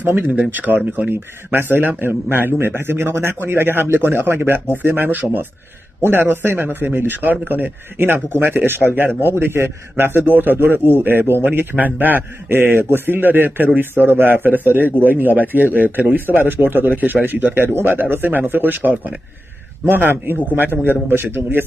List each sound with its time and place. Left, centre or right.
0.0 s a man's voice: right